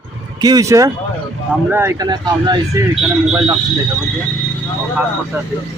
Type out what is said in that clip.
কি হয়েছে? আমরা এখানে কামরা আইছি, এখানে মোবাইল রাখছি, দেখা মধ্যে কাজ করতে আছি।